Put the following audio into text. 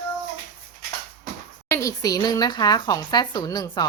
เป็นอีกสีหนึ่งนะคะของ Z012